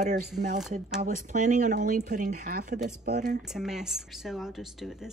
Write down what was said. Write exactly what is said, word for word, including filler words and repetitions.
Butter's melted. I was planning on only putting half of this butter. It's a mess, so I'll just do it this.